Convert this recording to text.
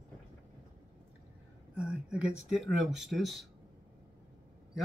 Against Dit Roasters.